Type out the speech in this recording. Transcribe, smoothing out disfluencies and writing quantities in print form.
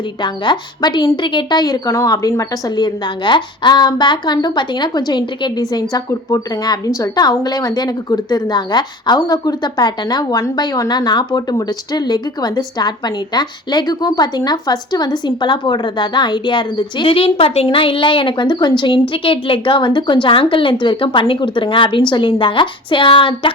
சொல்லிட்டாங்க. பட் இன்ட்ரிகேட்டாக இருக்கணும் அப்படின்னு மட்டும் சொல்லியிருந்தாங்க. பேக் ஹேண்டும் பார்த்தீங்கன்னா கொஞ்சம் இன்ட்ரிகேட் டிசைன்ஸாக போட்டுருங்க அப்படின்னு சொல்லிட்டு அவங்களே வந்து எனக்கு கொடுத்துருந்தாங்க. அவங்க கொடுத்த பேட்டர்னை ஒன் பை ஒன்னாக நான் போட்டு முடிச்சுட்டு லெக்குக்கு வந்து ஸ்டார்ட் பண்ணிட்டேன். லெக்குக்கும் பார்த்தீங்கன்னா ஃபஸ்ட்டு வந்து சிம்பிளாக போடுறதா தான் ஐடியா இருந்துச்சு. திடீர்னு பார்த்தீங்கன்னா இல்லை, எனக்கு வந்து கொஞ்சம் இன்ட்ரிகேட் லெக்காக வந்து கொஞ்சம் ஆங்கிள் லென்த் வரைக்கும் பண்ணி கொடுத்துருங்க அப்படின்னு சொல்லியிருந்தாங்க.